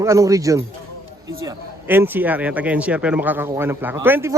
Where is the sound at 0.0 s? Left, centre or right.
Centre.